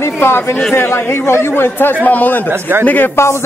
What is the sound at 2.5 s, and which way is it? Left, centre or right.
Speech, right.